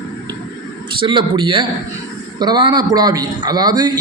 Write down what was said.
செல்லக்கூடிய பிரதான குழாவி, அதாவது.